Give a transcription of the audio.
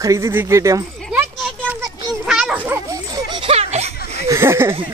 खरीदी थी KTM। ये KTM का 3 साल हो गए।